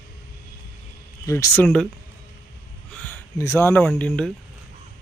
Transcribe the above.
Ritz ഉണ്ട്, നിസാന്റെ വണ്ടിയുണ്ട്.